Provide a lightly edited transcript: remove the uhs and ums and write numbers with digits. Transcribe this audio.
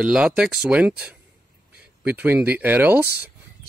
The latex went between the arils.